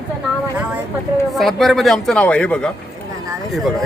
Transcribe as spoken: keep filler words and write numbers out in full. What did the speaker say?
नाव आहे, पत्रव्यवहार. सातबाऱ्यामध्ये आमचं नाव आहे, हे बघा, हे बघा.